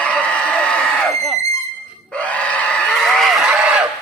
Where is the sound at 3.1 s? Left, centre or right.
Centre.